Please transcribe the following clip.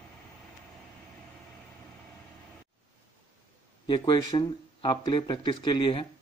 ये क्वेश्चन आपके लिए प्रैक्टिस के लिए है।